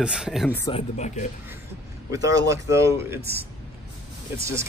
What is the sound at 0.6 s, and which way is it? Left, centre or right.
Speech, left.